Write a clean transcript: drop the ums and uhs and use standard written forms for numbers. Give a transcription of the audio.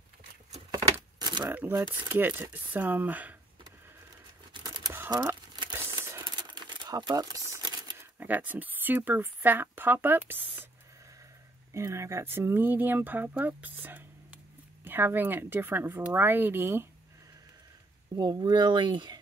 But let's get some pop-ups. I got some super fat pop-ups, and I've got some medium pop-ups. Having a different variety will really